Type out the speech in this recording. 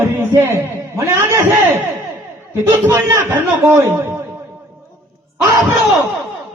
છે. મને લાગે છે કે દુશ્મનના ઘરનો કોઈ આપણો.